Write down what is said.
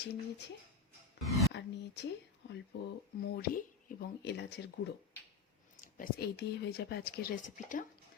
নিয়েছি আর নিয়েছি অল্প মৌরি এবং এলাচের গুঁড়ো। ব্যাস, এই দিয়ে হয়ে যাবে আজকের রেসিপিটা।